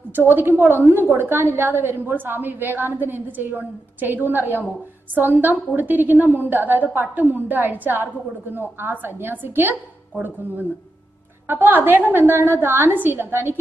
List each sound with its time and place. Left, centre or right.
0.1 s a woman's voice: right
11.4 s a woman's voice: right